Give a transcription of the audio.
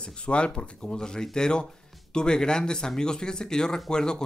Sexual, porque como les reitero, tuve grandes amigos. Fíjense que yo recuerdo con